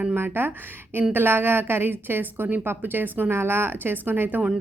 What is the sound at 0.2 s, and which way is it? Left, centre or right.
A woman's voice, right.